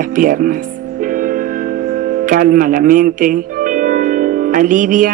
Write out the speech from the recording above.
Las piernas. Calma la mente, alivia.